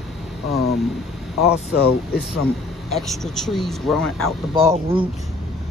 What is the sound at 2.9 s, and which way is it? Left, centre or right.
Speech, centre.